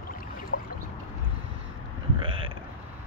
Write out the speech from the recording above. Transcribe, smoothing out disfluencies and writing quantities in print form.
Alright.